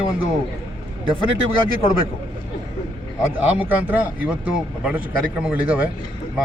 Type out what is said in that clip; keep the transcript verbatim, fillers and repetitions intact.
ಒಂದು ಡೆಫಿನೆಟಿವ್ ಆಗಿ ಕೊಡಬೇಕು. ಅದು ಆ ಮುಖಾಂತರ ಇವತ್ತು ಬಹಳಷ್ಟು ಕಾರ್ಯಕ್ರಮಗಳಿದ್ದಾವೆ.